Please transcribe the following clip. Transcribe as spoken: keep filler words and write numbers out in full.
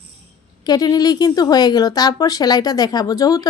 কেটে নিলেই কিন্তু হয়ে গেল। তারপর সেলাইটা দেখাবো। যেহেতু।